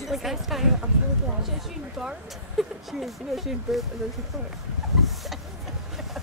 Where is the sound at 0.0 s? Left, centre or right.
Centre.